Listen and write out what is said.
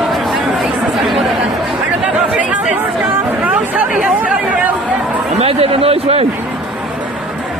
I remember faces. I made it a nice way.